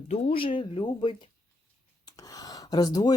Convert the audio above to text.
Дуже любить роздвоювати.